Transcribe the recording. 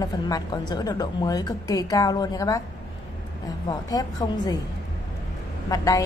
Là phần mặt còn giữ được độ mới cực kỳ cao luôn nha các bác. Vỏ thép không gỉ. Mặt đáy.